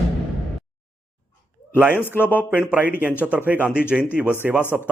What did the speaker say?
Lions Club of Pen Pride यांच्यातर्फे गांधी जयंती व सेवा सप्ताह.